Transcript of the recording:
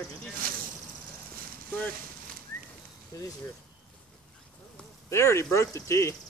Quick. It is here. They already broke the tee.